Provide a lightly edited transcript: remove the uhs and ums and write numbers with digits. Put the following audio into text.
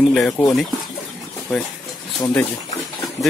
ꯑꯃꯨꯛ ꯂꯩꯔ ꯀꯣꯛꯑꯅꯤ ꯑꯩꯈꯣꯏ ꯁꯣꯝꯗꯩꯁꯦ꯫